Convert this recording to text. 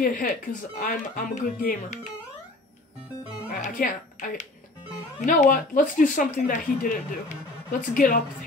Get hit because I'm a good gamer. I can't. You know what? Let's do something that he didn't do. Let's get up.